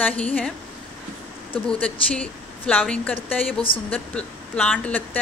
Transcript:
ही है। तो बहुत अच्छी फ्लावरिंग करता है, ये बहुत सुंदर प्लांट लगता है।